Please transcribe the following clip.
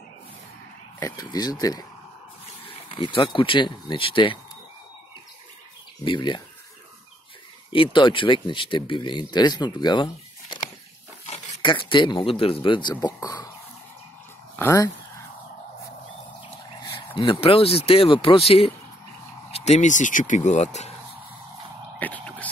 Ето, виждате ли? И това куче не чете Библия. И той човек не чете Библия. Интересно тогава, как те могат да разберат за Бог? А? Направо с тези въпроси ще ми се счупи главата. Ето тук.